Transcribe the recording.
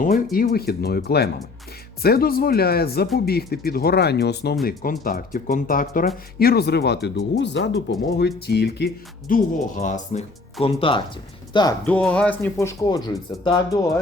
І вихідною клемами. Це дозволяє запобігти підгоранню основних контактів контактора і розривати дугу за допомогою тільки дугогасних контактів. Так, дугогасні пошкоджуються, так, дугогасні.